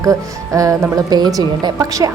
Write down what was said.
നമ്മൾ പേ ചെയ്യേണ്ടത്. പക്ഷേ